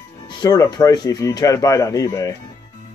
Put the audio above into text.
Sort of pricey if you try to buy it on eBay.